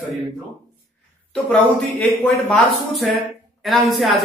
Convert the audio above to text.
કરીએ મિત્રો. તો પ્રવૃત્તિ 1.12 શું છે એના વિશે આજે.